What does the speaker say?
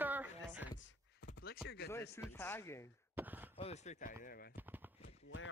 Good distance. Blix, you're good There's only two distance. tagging. Oh, there's three tagging. Never mind. Where?